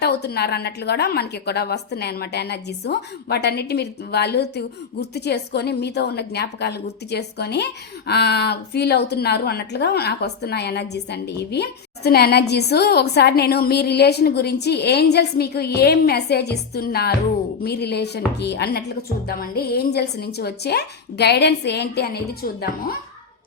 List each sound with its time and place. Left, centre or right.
0.0 s a woman's voice: left